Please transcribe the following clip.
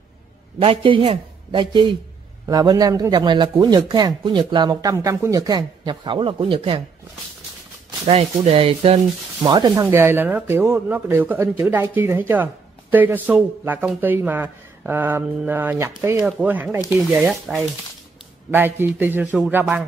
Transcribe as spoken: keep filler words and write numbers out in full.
Daichi ha, Daichi là bên em cái dòng này là của Nhật ha, của Nhật là một trăm phần trăm của Nhật ha, nhập khẩu là của Nhật ha. Đây của đề trên, mỗi trên thân đề là nó kiểu nó đều có in chữ Daichi này thấy chưa. Terasu là công ty mà à, nhập cái của hãng Daichi về á. Đây Daichi Terasu ra băng.